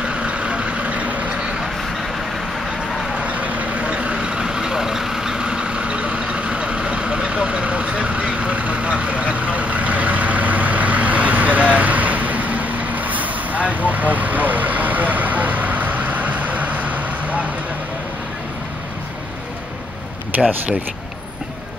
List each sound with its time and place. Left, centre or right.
0.0 s vehicle: right
3.2 s vehicle: right
20.3 s a sound: right